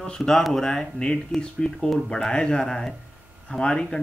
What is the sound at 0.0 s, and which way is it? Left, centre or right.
A man's voice, centre.